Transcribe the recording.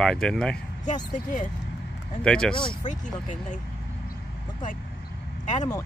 Didn't they? Yes, they did. And they're really freaky looking. They look like animal.